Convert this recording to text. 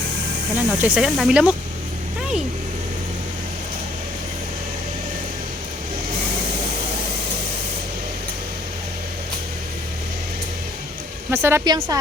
Wala, no choice tayo. Ang dami lamok. Hi! Masarap yung sa